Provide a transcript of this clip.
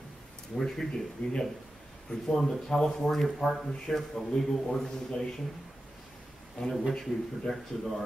Which we did. We formed a California partnership, a legal organization, under which we protected our